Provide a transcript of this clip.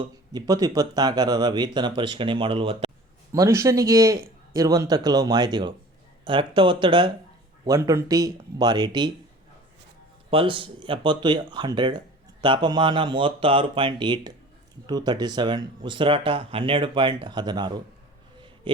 2024ರ ವೇತನ ಪರಿಷ್ಕರಣೆ ಮಾಡಲು ಒತ್ತಾಯ. ಮನುಷ್ಯನಿಗೆ ಇರುವಂಥ ಕೆಲವು ಮಾಹಿತಿಗಳು: ರಕ್ತ ಒತ್ತಡ 120/80, ಪಲ್ಸ್ 70 100, ತಾಪಮಾನ 36.8 to 37, ಉಸಿರಾಟ 12.16.